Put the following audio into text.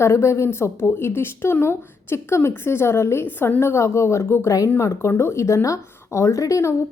ಕರಿಬೇವಿನ ಸೊಪ್ಪು ಇದಿಷ್ಟೂ ಚಿಕ್ಕ ಮಿಕ್ಸಿ ಜಾರಲ್ಲಿ ಸಣ್ಣಗಾಗೋವರೆಗೂ ಗ್ರೈಂಡ್ ಮಾಡಿಕೊಂಡು ಇದನ್ನು ಆಲ್ರೆಡಿ ನಾವು.